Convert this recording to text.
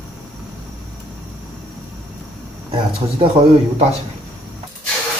哎呀，炒鸡蛋好要油大些。